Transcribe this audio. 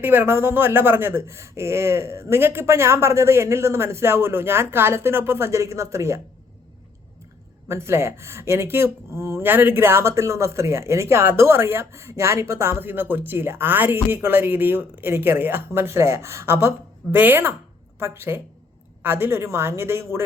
വരണമെന്നൊന്നും അല്ല പറഞ്ഞത്. നിങ്ങൾക്കിപ്പം ഞാൻ പറഞ്ഞത് എന്നിൽ നിന്ന് മനസ്സിലാവുമല്ലോ. ഞാൻ കാലത്തിനൊപ്പം സഞ്ചരിക്കുന്ന സ്ത്രീയാണ്, മനസ്സിലായ? ഞാനൊരു ഗ്രാമത്തിൽ നിന്ന സ്ത്രീയാണ്. എനിക്ക് അതും അറിയാം. ഞാനിപ്പോൾ താമസിക്കുന്ന കൊച്ചിയിൽ ആ രീതിക്കുള്ള രീതിയും എനിക്കറിയാം, മനസ്സിലായ? അപ്പം വേണം, പക്ഷേ അതിലൊരു മാന്യതയും കൂടെ.